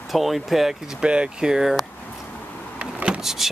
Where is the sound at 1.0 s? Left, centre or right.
Right.